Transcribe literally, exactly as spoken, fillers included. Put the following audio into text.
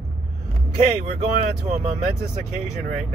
Okay, we're going on to a momentous occasion right now.